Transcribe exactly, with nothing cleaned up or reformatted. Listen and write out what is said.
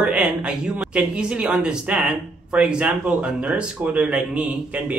Wherein a human can easily understand. For example, a nurse coder like me can be